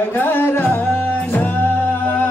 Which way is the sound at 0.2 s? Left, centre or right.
Left.